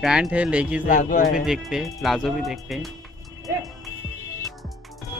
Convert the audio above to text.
Pant है, leggings है, वो भी देखते हैं, प्लाजो भी देखते हैं।